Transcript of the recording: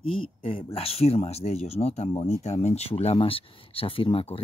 Y las firmas de ellos, ¿no? Tan bonita, Menchu Lamas, esa firma corriente.